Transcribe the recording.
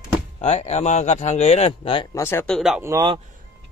Đấy, em gật hàng ghế lên. Đấy, nó sẽ tự động nó.